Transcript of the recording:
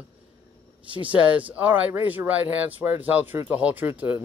She says, all right, raise your right hand, swear to tell the truth, the whole truth, and